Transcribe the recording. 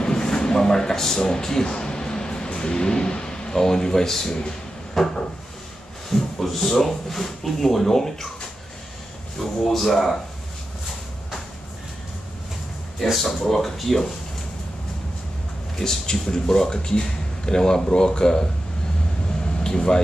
Uma marcação aqui, aonde vai ser a posição, tudo no olhômetro. Eu vou usar essa broca aqui, ó. Esse tipo de broca aqui, ela é uma broca que vai